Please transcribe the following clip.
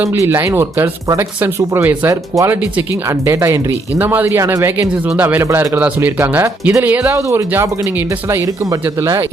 Assembly line workers, production supervisor, quality checking and data entry இந்த மாதிரியான vacancies வந்து அவைலபிளா இருக்கிறதா சொல்லியிருக்காங்க. இதுல ஏதாவது ஒரு ஜாபுக்கு நீங்க இன்ட்ரெஸ்டடா இருக்கும் பட்சத்தில்.